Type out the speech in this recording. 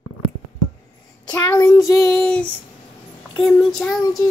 Challenges. Give me challenges.